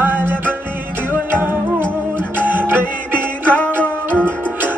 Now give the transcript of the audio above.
I'll never leave you alone. Baby, come on.